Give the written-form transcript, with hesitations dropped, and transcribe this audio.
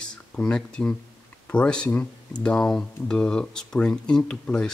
Connecting, pressing down the spring into place.